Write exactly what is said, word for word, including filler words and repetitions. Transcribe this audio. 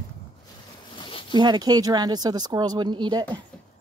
We had a cage around it so the squirrels wouldn't eat it.